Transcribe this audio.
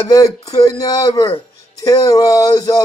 It could never tear us.